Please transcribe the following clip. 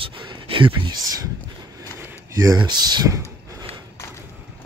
Hippies. Yes.